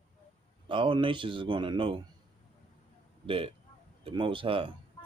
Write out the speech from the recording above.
All nations is going to know that the Most High